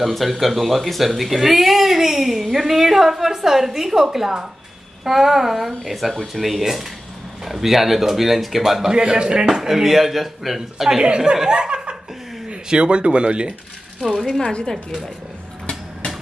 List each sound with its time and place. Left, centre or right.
0.0 s speech: centre
8.9 s a man's voice: right
9.5 s speech: centre
11.0 s a man's voice: right
11.4 s laughter: right
12.6 s speech: right
14.5 s a woman's voice: left